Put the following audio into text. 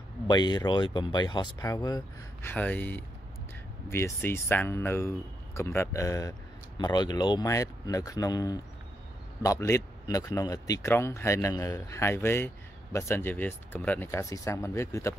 308 horsepower ហើយវាស៊ីសាំងនៅកម្រិត100គីឡូម៉ែត្រនៅក្នុង10លីត្រនៅក្នុងទីក្រុងហើយនិង highway។ បើសិនជាវាកម្រិតនៃការស៊ីសាំងរបស់វាគឺតែ